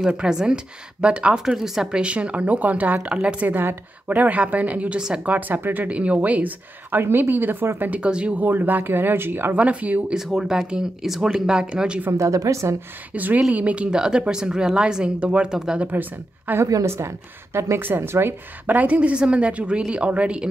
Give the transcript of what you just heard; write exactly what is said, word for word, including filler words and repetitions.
You were present, but after the separation or no contact, or let's say that whatever happened and you just got separated in your ways, or maybe with the Four of Pentacles you hold back your energy, or one of you is hold backing is holding back energy from the other person, is really making the other person realizing the worth of the other person. I hope you understand. That makes sense, right? But I think this is someone that you really already